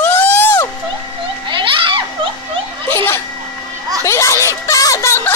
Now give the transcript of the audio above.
Ayan na! Binaliktad ang